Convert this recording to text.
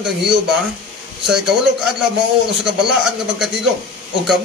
Kang Jehova sa ikawalo ka adlaw mao ang sa kabalaan nga pagkatigom ug.